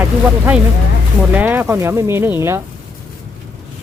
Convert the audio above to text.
อยู่วัดอุทัยไหมหมดแล้วข้าวเหนียวไม่มีนึ่งอีกแล้ว